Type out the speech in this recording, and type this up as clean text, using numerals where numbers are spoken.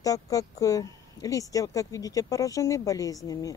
Так как листья, как видите, поражены болезнями.